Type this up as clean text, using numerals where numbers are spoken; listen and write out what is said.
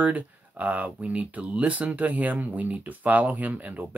We need to listen to him. We need to follow him and obey.